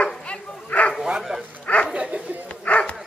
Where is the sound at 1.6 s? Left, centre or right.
Left.